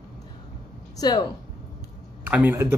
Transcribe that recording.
So, I mean, the